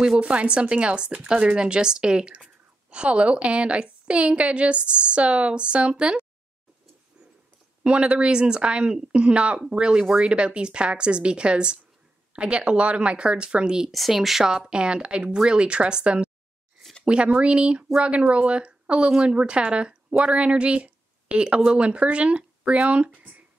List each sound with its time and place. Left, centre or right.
0.0 s speech: centre
7.8 s speech: right
13.9 s speech: centre
14.5 s speech: centre